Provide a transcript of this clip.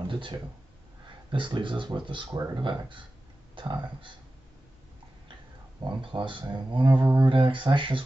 To 2. This leaves us with the square root of x times 1 plus and 1 over root x. That's just